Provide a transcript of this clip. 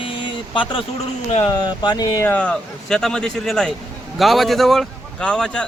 पात्र सोडून पाणी शेतामध्ये शिरलेलं आहे. गावाच्या जवळ. गावाच्या.